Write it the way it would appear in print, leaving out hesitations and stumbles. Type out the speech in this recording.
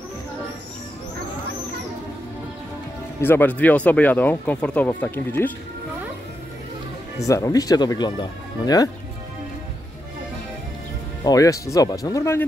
I zobacz, dwie osoby jadą komfortowo w takim, widzisz? Zarąbiście to wygląda, no nie? O, jeszcze, zobacz, no normalnie.